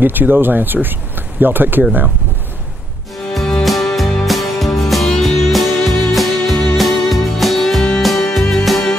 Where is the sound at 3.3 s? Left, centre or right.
Centre.